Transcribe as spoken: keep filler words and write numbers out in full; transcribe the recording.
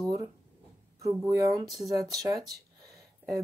Próbując zetrzeć.